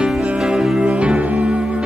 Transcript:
Without a rose.